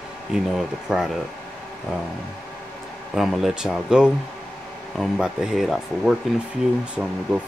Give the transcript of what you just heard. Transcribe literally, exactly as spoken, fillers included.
you know, of the product. Um, but I'm gonna let y'all go. I'm about to head out for work in a few, so I'm gonna go.